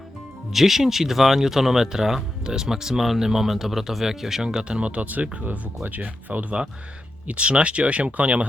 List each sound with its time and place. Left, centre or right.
0.5 s speech: centre
4.4 s speech: right
7.3 s speech: right